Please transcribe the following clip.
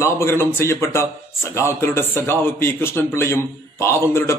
നാമകരണം ചെയ്യപ്പെട്ട സഖാക്കളുടെ സഖാവ് പി കൃഷ്ണൻപിള്ളയും പാവങ്ങളുടെ